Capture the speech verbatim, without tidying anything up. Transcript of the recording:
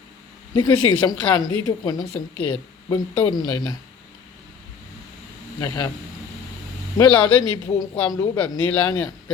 นี่คือสิ่งสำคัญที่ทุกคนต้องสังเกตเบื้องต้นเลยนะ นะครับ เมื่อเราได้มีภูมิความรู้แบบนี้แล้วเนี่ย